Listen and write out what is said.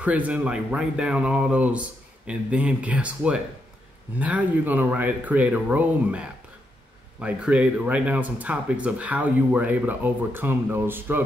Prison, like write down all those. And then guess what? Now you're going to create a roadmap. Like write down some topics of how you were able to overcome those struggles.